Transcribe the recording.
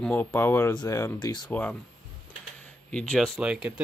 More power than this one. It's just like a